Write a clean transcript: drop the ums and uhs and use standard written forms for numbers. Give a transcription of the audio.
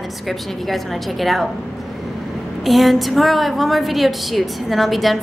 In the description if you guys want to check it out. And tomorrow I have one more video to shoot, and then I'll be done.